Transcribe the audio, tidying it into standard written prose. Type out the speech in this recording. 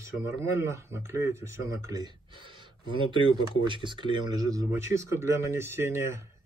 Все нормально, наклеить и все на клей. Внутри упаковочки с клеем лежит зубочистка для нанесения.